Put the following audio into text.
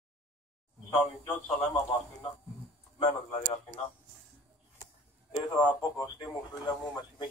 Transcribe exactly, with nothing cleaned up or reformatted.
Θεσσαλονικιώτης, αλλά είμαι από Αθήνα. Μένω δηλαδή Αθήνα. Ήθελα να πω, Κωστή μου, φίλε μου, με.